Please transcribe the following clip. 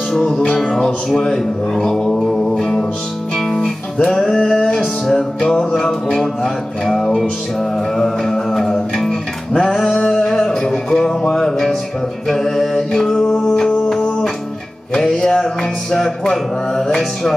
D'unos güeyos, desertor d'alguna causa, negru como el esperteyu, que yá nun s'acuerda de so